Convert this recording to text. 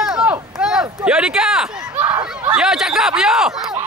Yo Dika. Yo cakep, yo.